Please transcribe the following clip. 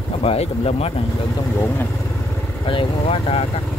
Nó bể tùm lum hết nè, đường trong ruộng nè. Ở đây cũng có quá ta cắt.